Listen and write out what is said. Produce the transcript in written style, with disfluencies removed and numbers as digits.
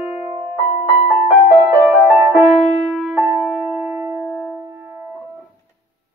(no speech)